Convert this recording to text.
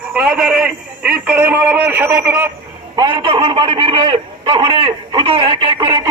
রাজার এই ঈদ করে মা বাবার সেবা করে মায়ের যখন বাড়ি ফিরবে তখনই শুধু এক এক করে।